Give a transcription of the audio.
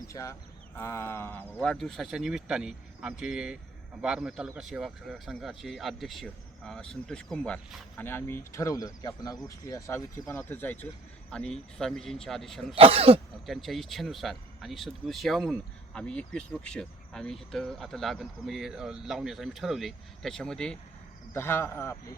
त्यांच्या वाढदिवसाच्या निमित्ताने आमचे बारामती तालुका सेवा संघाचे अध्यक्ष संतोष कुंभार आणि आम्ही ठरवलं की आपण वृक्ष या सावित्री वनातच जायचं आणि स्वामीजींच्या आदेशानुसार, त्यांच्या इच्छेनुसार आणि सद्गुरू सेवा म्हणून आम्ही 21 वृक्ष आम्ही इथं आता लागण म्हणजे लावण्याचं आम्ही ठरवले. त्याच्यामध्ये 10 आपले.